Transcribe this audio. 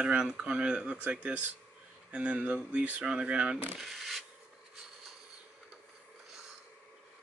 Around the corner that looks like this, and then the leaves are on the ground.